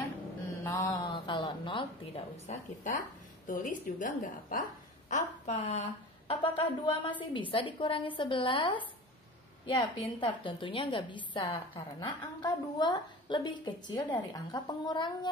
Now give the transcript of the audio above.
0. Kalau 0 tidak usah kita tulis juga nggak apa-apa. Apakah 2 masih bisa dikurangi 11? Ya, pintar. Tentunya nggak bisa, karena angka 2 lebih kecil dari angka pengurangnya.